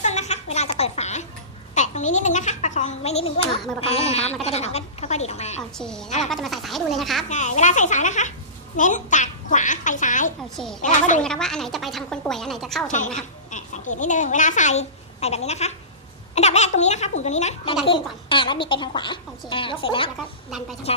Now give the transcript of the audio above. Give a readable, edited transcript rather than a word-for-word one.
ต้นนะคะ เวลาจะเปิดฝา แตะตรงนี้นิดนึงนะคะ ประคองไว้นิดนึงด้วย มือประคองนิดนึงครับมันก็จะเด้งออก ก็ค่อยๆดีดออกมา โอเค แล้วเราก็จะมาใส่สายให้ดูเลยนะครับ ใช่ เวลาใส่สายนะคะ เน้นจากขวาไปซ้าย โอเค แล้วเราก็ดูนะครับว่าอันไหนจะไปทางคนป่วย อันไหนจะเข้าถุงนะครับ สังเกตนิดนึง เวลาใส่แบบนี้นะคะ อันดับแรกตรงนี้นะคะปุ่มตัวนี้นะ ดันขึ้นก่อน แล้วบิดไปทางขวา โอเคยก เสร็จแล้ว แล้วก็ดันไปทาง